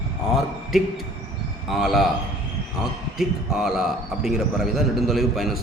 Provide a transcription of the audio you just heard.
Arctic ஆலா. Arctic ஆலா அப்படிங்கிற பறவை தான் நெடுந்தொலைவு பயணம்.